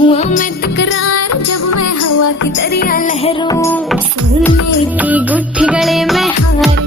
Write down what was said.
हुआ मैं तकरार जब मैं हवा की दरिया लहरों, सोने की गुट्ठी गले में हार।